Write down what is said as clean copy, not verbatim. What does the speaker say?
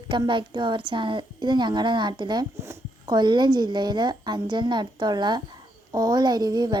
Welcome back to our channel. ഇത് ഞങ്ങളുടെ നാട്ടിലെ കൊല്ലം ജില്ലയിൽ അഞ്ചലിനടുത്തുള്ള ഓലരുവി.